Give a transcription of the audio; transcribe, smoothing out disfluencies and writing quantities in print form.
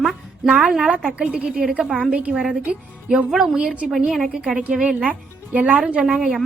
4 நாளாக தக்கல் டிக்கெட் எடுக்க பாம்பேக்கு வர்றதுக்கு எவ்வளோ முயற்சி பண்ணி எனக்கு கிடைக்கவே இல்லை. எல்லாரும் சொன்னாங்க, எம்மா.